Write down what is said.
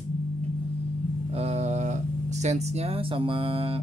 Sense-nya sama.